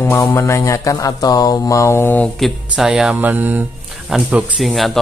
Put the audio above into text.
Mau menanyakan atau mau saya unboxing atau